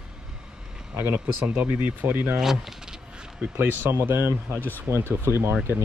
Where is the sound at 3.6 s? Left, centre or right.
Right.